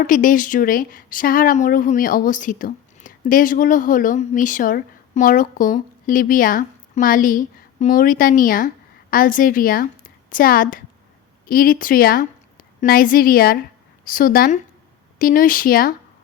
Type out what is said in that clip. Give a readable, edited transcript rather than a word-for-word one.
12টি দেশ জুড়ে সাহারা মরুভূমি অবস্থিত। দেশগুলো হলো মিশর, Morocco, Libya, Mali, Mauritania, Algeria, Chad, Eritrea, Nigeria, Sudan, Tunisia.